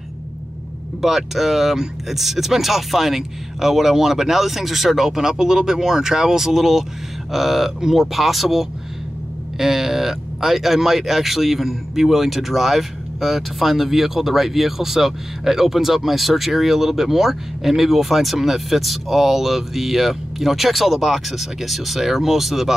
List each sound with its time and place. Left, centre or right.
1.0 s speech: centre